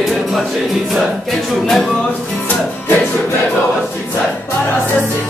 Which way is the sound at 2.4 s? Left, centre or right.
Left.